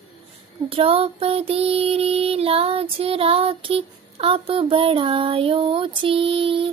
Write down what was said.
द्रौपदी री लाज राखी आप बढ़ायो चीर।